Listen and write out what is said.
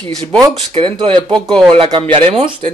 Xbox, que dentro de poco la cambiaremos.